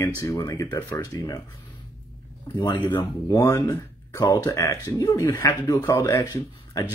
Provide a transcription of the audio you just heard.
Into when they get that first email. You want to give them one call to action. You don't even have to do a call to action. I